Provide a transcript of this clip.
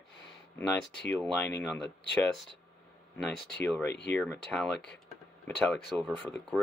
Nice teal lining on the chest. Nice teal right here, metallic silver for the grip.